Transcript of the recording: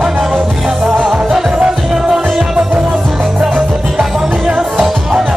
Nervosinha, tá nervosinha, tome água com açúcar pra você ficar calminha.